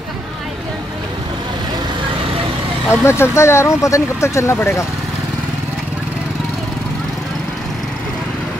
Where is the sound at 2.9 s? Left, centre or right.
Left.